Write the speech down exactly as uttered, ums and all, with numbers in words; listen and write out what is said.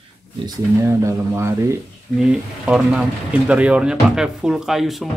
Di sini ada lemari. Ini ornam interiornya pakai full kayu semua.